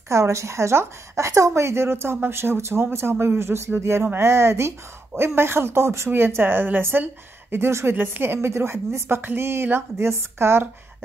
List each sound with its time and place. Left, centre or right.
0.1 s a woman's voice: right